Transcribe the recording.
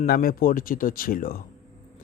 নামে পরিচিত ছিল।